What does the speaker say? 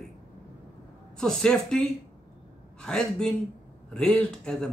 So safety has been raised as a